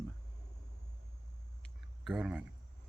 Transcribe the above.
Görmedim.